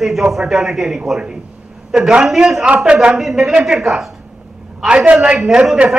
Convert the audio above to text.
Of fraternity and equality. The Gandhians after Gandhi neglected caste. Either like Nehru, they felt